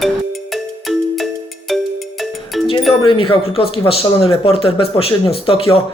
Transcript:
Dzień dobry, Michał Krukowski, wasz szalony reporter bezpośrednio z Tokio.